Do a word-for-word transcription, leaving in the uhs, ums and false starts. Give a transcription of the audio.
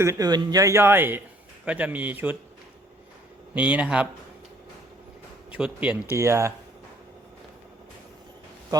อื่นๆย่อยๆ ก็จะมีชุด นี้นะครับ ชุดเปลี่ยนเกียร์ ก็